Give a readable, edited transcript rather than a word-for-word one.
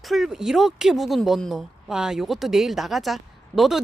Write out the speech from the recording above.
풀 이렇게 묵은 먼로. 와, 요것도 내일 나가자. 너도.